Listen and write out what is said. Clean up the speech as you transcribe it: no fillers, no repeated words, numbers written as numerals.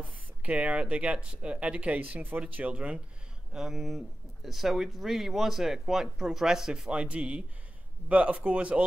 care, they get education for the children. So it really was a quite progressive idea. But of course, all